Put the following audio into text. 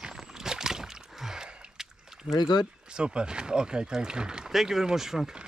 Very good. Super. Okay, thank you. Thank you very much, Frank.